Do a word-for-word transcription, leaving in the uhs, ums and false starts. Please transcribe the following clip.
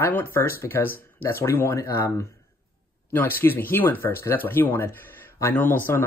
I went first because that's what he wanted. Um, no, excuse me. He went first because that's what he wanted. I normal summon.